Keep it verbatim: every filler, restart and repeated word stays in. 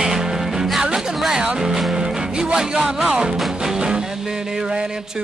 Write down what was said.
Now looking round, he wasn't gone long, and then he ran into.